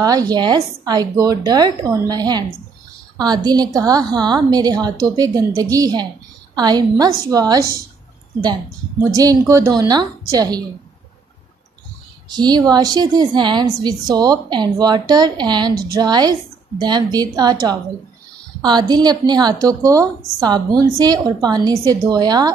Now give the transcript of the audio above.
Yes, I got dirt on my hands. Adil ने कहा, हाँ, मेरे हाथों पे गंदगी है। I must wash them. मुझे इनको धोना चाहिए। He washes his hands with soap and water and dries them with a towel. Adil ने अपने हाथों को साबुन से और पानी से धोया।